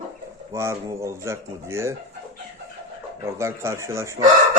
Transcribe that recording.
Var mı, olacak mı diye. Oradan karşılaşmak.